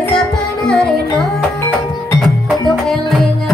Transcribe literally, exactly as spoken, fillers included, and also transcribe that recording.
Sapenarima kudu eling.